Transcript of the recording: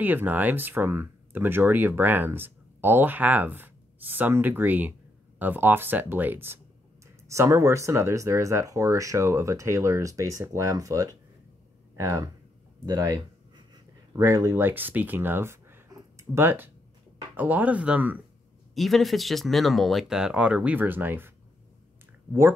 Of knives from the majority of brands all have some degree of offset blades. Some are worse than others. There is that horror show of a Taylor's basic Lambsfoot that I rarely like speaking of. But a lot of them, even if it's just minimal, like that Otter Weaver's knife, warp